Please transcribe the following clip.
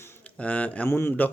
এমন।